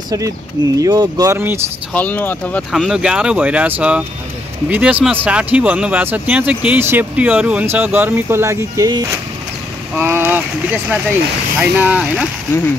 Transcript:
यसरी यो गर्मी छल्नु अथवा थाम्नु गाह्रो भइरहेछ। विदेशमा 60 भन्नुभएको छ, त्यहाँ चाहिँ केही सेफ्टीहरू हुन्छ गर्मीको लागि केही? विदेशमा चाहिँ छैन होइन।